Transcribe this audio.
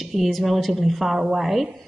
Is relatively far away.